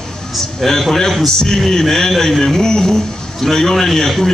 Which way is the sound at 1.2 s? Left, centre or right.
Centre.